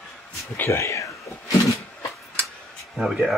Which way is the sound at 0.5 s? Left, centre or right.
Left.